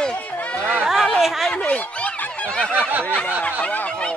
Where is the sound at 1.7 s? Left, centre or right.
Left.